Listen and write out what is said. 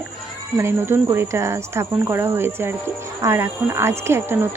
মানে নতুন করে এটা স্থাপন করা হয়েছে আর কি। আর এখন আজকে একটা নতুন।